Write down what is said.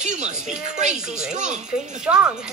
You must be crazy strong. Crazy strong.